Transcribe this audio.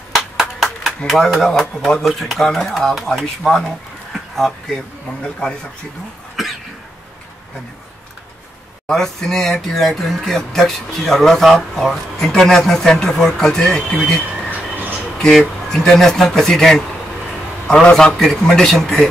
मुबारक साहब, आपको बहुत बहुत शुभकामनाएं। आप आयुष्मान हो, आपके मंगल कार्य सब सिद्ध हो। धन्यवाद। Bharat cine and TV writer के अध्यक्ष श्री अरोड़ा साहब और international centre for cultural activities के इंटरनेशनल प्रेसिडेंट अरोड़ा साहब के रिकमेंडेशन पे।